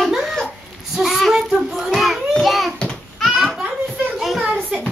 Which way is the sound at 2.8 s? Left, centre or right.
Centre.